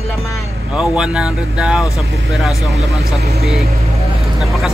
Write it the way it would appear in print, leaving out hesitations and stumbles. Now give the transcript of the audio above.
Laman. Oh, 100 daw, 10 piraso ang laman sa tubig. Napaka